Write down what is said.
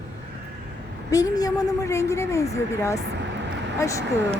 Benim Yaman'ımın rengine benziyor biraz. Aşkım.